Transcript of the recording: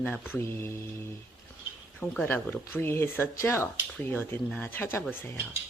V 손가락으로 V 했었죠? V 어딨나 찾아보세요.